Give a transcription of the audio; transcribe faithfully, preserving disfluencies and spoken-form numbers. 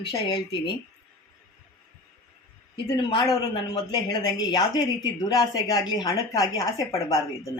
ನಿಮಿಷ ಹೇಳ್ತೀನಿ. ಇದನ್ನು ಮಾಡೋರು ನಾನು ಮೊದಲೇ ಹೇಳ್ದಂಗೆ ಯಾವುದೇ ರೀತಿ ದುರಾಸೆಗಾಗಲಿ ಹಣಕ್ಕಾಗಿ ಆಸೆ ಪಡಬಾರ್ದು ಇದನ್ನು.